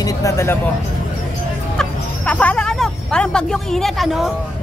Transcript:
Init na dala mo. Parang ano, parang bagyong init, ano?